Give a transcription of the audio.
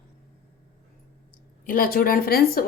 ఇలా చూడండి ఫ్రెండ్స్.